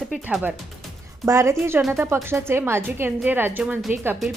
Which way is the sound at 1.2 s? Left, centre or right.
Right.